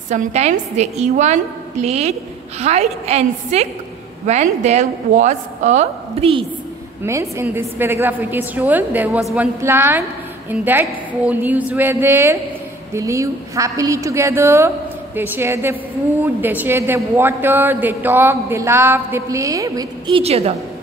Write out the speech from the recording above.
Sometimes they even played hide and seek when there was a breeze. Means in this paragraph it is told there was one plant, in that four leaves were there. They live happily together. They share their food, they share their water, they talk, they laugh, they play with each other.